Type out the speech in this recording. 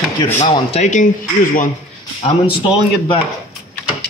Computer. Now I'm taking, here's one, I'm installing it back.